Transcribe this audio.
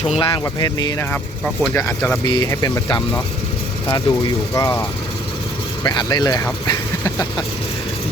ช่วงล่างประเภทนี้นะครับ ก็ควรจะอัดจระบีให้เป็นประจำเนาะ ถ้าดูอยู่ก็ ไปอัดได้เลยครับ